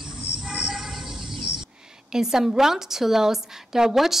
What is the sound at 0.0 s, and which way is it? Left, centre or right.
Cricket, centre.